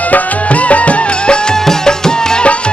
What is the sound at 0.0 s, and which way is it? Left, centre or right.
Music, left.